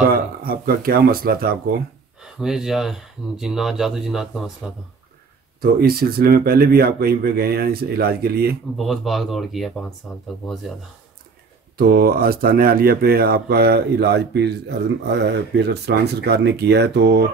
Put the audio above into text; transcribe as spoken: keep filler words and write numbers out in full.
आपका क्या मसला था आपको? मुझे जा, जिन्नात, जादू जिन्नात का मसला था। तो इस सिलसिले में पहले भी आप कहीं पे गए हैं इस इलाज के लिए? बहुत भाग दौड़ किया पाँच साल तक, बहुत ज़्यादा। तो आस्ताना आलिया पे आपका इलाज पीर पीर अरसलान सरकार ने किया है, तो।